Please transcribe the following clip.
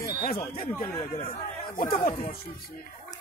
Ez az, gyerünk előre, gyerekek! Ott a boti!